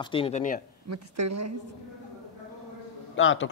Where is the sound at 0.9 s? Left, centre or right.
Right.